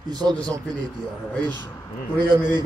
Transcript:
I soldi sono finiti ora, capisci? Pure che mi dico.